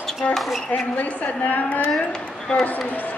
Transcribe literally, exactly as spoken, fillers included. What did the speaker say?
Versus and Lisa Namu versus.